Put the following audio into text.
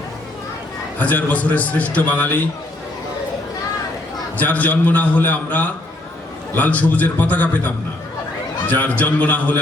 হাজার বছরের শ্রেষ্ঠ বাঙালি, যার জন্ম না হলে আমরা লাল সবুজের পতাকা পেতাম না, যার জন্ম না হলে।